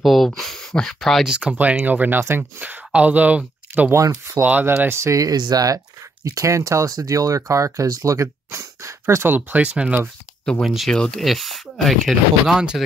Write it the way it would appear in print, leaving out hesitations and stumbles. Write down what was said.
People were probably just complaining over nothing. Although the one flaw that I see is that you can tell it's the Dueler car because look at, first of all, the placement of the windshield. If I could hold on to the